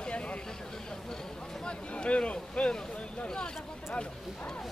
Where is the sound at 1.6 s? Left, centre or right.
Left.